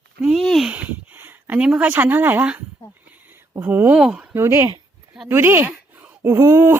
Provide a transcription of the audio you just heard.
นี่ อันนี้ไม่ค่อยชันเท่าไหร่ละ โอ้โห ดูดิ ดูดิ โอ้โห